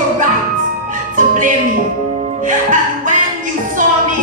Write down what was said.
Right to blame me. And when you saw me.